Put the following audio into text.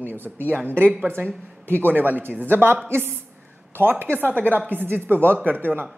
नहीं हो सकती। ये 100% ठीक होने वाली चीज है। जब आप इस थॉट के साथ अगर आप किसी चीज पे वर्क करते हो ना,